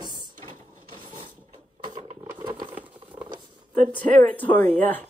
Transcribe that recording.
The territory, yeah.